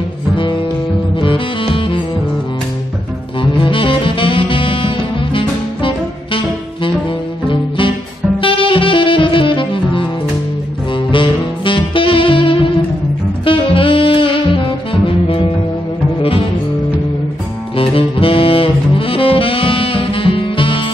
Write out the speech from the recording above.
(no speech)